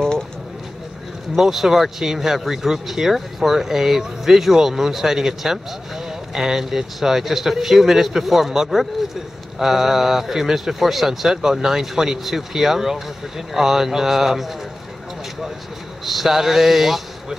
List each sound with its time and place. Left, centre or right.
1.3 s speech: centre
16.1 s speech: centre